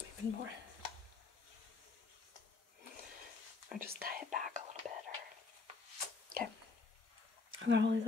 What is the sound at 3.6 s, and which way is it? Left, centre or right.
Whispering, right.